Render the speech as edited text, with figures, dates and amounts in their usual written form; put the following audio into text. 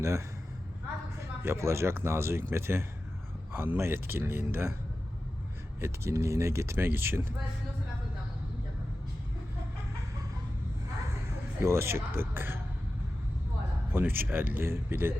Yapılacak Nazım Hikmet'i anma etkinliğine gitmek için yola çıktık. 13.50 bilet.